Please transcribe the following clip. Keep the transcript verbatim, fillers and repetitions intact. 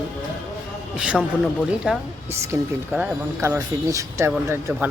সম্পূর্ণ বডিটা screen print করা এবং কালার ফিনিশটা এবং একটু ভালো।